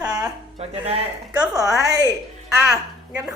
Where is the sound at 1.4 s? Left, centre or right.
Centre.